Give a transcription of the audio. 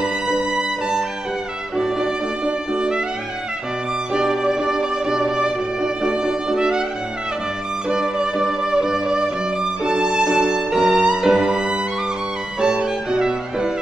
(no speech)